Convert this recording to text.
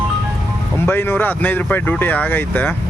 915 ರೂಪಾಯಿ ಡ್ಯೂಟಿ ಆಗೈತೆ.